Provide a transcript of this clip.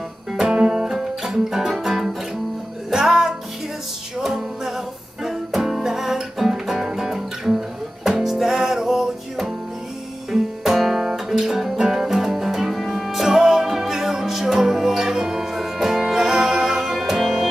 Well, I kissed your mouth and that, is that all you need? Don't build your walls around.